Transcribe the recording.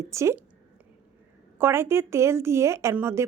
কড়াইতে তেল দিয়ে এর মধ্যে